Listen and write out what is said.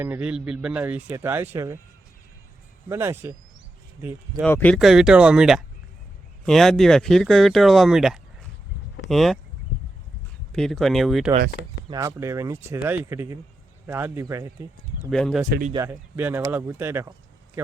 એની reel bill બનાવી છે તો આવશે, હવે બનાવશે રીલ. જો ફિરકો વીંટળવા મીડા. હે આદિભાઈ, ફિરકો વીંટળવા મીડા. હે ફિરકો ને એવું વીંટળે છે ને આપણે હવે નીચે જઈ ઘડી ઘડી. હાર્દિકભાઈ હતી બેન જો સડી જાહે, બેને વલગ ઉતારી રાખો. કે.